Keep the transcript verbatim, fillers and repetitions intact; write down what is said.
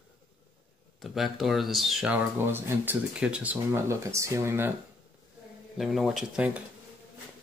The back door of this shower goes into the kitchen, so we might look at sealing that. Let me know what you think.